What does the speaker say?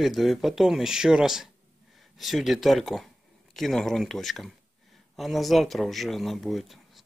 И потом еще раз всю детальку кину грунточком. А на завтра уже она будет.